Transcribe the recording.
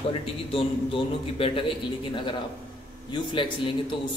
quality की दोनों की बेटर है, लेकिन अगर आप यूफ्लेक्स लेंगे तो उस